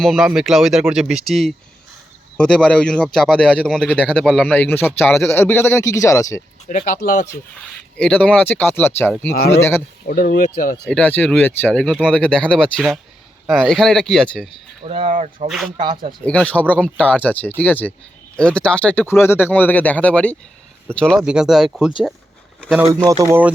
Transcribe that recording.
সম্ভব না, মেঘলা ওয়েদার করেছে, বৃষ্টি হতে পারে, ওই জন্য সব চাপা দেওয়া আছে, তোমাদেরকে দেখাতে পারলাম না। এগুলো সব চার আছে। আর বিকাশ, এখানে কী কী চার আছে? এটা কাতলা আছে। এটা তোমার আছে কাতলার চার, কিন্তু খুলে দেখা। ওটা রুইয়ের চার আছে। এটা আছে রুইয়ের চার, এগুলো তোমাদেরকে দেখাতে পারছি না। হ্যাঁ, এখানে এটা কি আছে? ওটা সব রকম টাচ আছে। এখানে সব রকম টাচ আছে, ঠিক আছে। এবার টাচটা একটু খুলে হয়তো তোমাদেরকে দেখাতে পারি। তো চলো, বিকাশ দা খুলছে, কেন ওইগুলো অত বড়।